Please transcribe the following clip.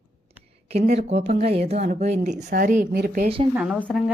కిన్నెర కోపంగా ఏదో అనబోయింది. సారీ, మీరు పేషెంట్ని అనవసరంగా.